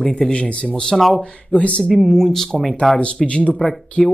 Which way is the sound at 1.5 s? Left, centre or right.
Left.